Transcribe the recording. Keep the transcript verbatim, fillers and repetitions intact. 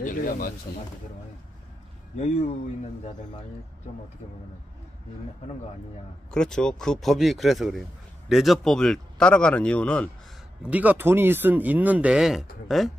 해야 맞지. 말 그대로 여유 있는 자들만이 좀 어떻게 보면은 하는 거 아니냐. 그렇죠. 그 법이 그래서 그래요. 레저법을 따라가는 이유는 네가 돈이 있, 있는데, 에?